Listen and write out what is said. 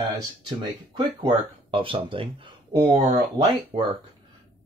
As to make quick work of something or light work.